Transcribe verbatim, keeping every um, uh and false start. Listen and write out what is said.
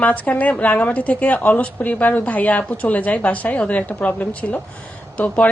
মাঝখানে রাঙামাটি থেকে অলস পরিবার ওই ভাইয়া আপু চলে যায় বাসায়, ওদের একটা প্রবলেম ছিল। তো পরে।